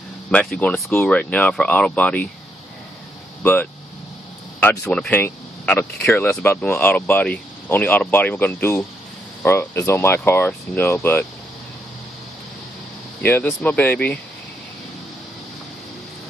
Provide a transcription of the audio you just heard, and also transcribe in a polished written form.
I'm actually going to school right now for auto body, but I just want to paint. I don't care less about doing auto body. Only auto body I'm going to do is on my cars, you know, but yeah, this is my baby.